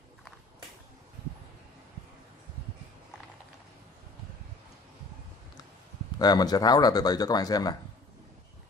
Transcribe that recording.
Đây, mình sẽ tháo ra từ từ cho các bạn xem nè.